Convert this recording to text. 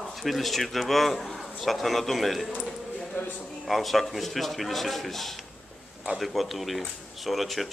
თბილისს სჭირდება სათანადო მერი. ამ საქმისთვის თბილისისთვის ადეკვატური, სწორად.